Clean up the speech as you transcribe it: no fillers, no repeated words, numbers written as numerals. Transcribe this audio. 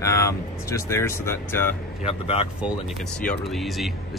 It's just there so that if you have the back full, then you can see out really easy.